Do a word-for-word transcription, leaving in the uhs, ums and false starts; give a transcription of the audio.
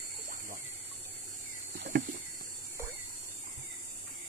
(no speech)